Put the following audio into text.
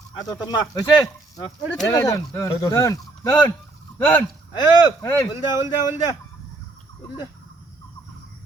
আর তো না। হইছে? এই ভাই, ধরুন ধরুন ধরুন ধরুন ধরুন। এই। এই। উলদা উলদা উলদা উলদা।